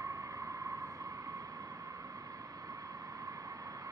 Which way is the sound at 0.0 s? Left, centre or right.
Right.